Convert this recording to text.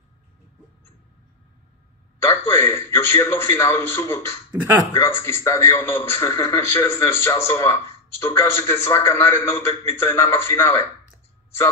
Tako je, još jedno finale u subotu. Da. Gradski stadion od 16 časova. Što kažete, svaka naredna utakmica je nama finale.